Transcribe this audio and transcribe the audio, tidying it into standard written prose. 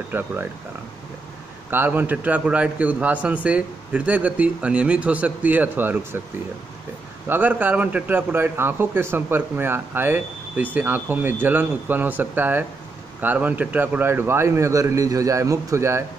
Tetrachloride कारण। Carbon tetrachloride के उद्भासन से हृदय गति अनियमित हो सकती है अथवा रुक सकती है। तो अगर कार्बन टेट्राक्लोराइड आंखों के संपर्क में आए तो इससे आंखों में जलन उत्पन्न हो सकता है। कार्बन टेट्राक्लोराइड वायु में अगर रिलीज हो जाए, मुक्त हो जाए,